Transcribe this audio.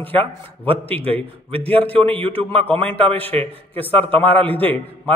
સંખ્યા વધતી ગઈ. વિદ્યાર્થીઓની યુટ્યુબમાં કોમેન્ટ આવે છે કે સર, તમારા લીધે.